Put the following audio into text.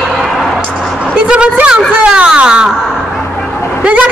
你怎么这样子啊？人家。